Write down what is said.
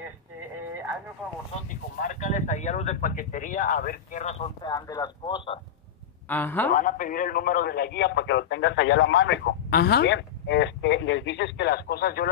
Hazme un favorzote, hijo, márcales ahí a los de paquetería a ver qué razón te dan de las cosas. Ajá. Te van a pedir el número de la guía para que lo tengas allá a la mano, hijo. Ajá. Bien, les dices que las cosas yo las